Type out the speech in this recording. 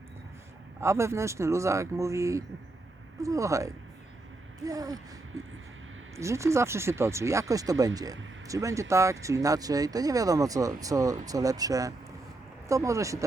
A wewnętrzny luzak mówi: słuchaj, życie zawsze się toczy, jakoś to będzie. Czy będzie tak, czy inaczej, to nie wiadomo, co lepsze. To może się